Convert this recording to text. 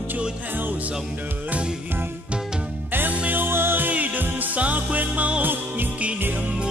Trôi theo dòng đời. Em yêu ơi đừng xa quên mau những kỷ niệm.